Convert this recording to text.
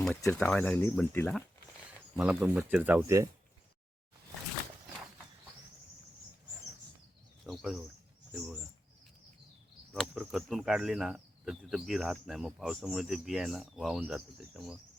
मच्छर चावायला लागली बंटीला, मला पण मच्छर चावते. चौकात हो, हे बघा, प्रॉपर खतून काढली ना तर तिथं बी राहत नाही. मग पावसामुळे ते बी आहे ना वाहून जातं, त्याच्यामुळं.